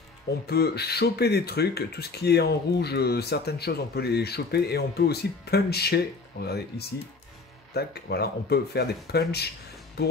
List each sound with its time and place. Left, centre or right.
0.5 s speech: left
7.7 s speech: left